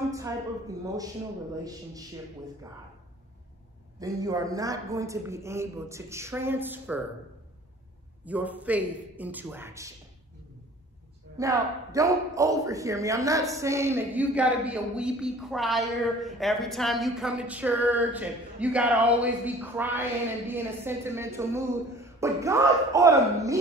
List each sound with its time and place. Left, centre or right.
0.1 s speech: centre
4.0 s speech: centre
8.3 s a man's voice: centre
11.3 s speech: centre